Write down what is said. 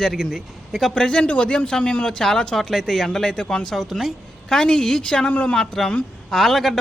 జరిగింది. ఇక ప్రజెంట్ ఉదయం సమయంలో చాలా చోట్ల అయితే ఎండలు అయితే కొనసాగుతున్నాయి. కానీ ఈ క్షణంలో మాత్రం ఆళ్ళగడ్డ.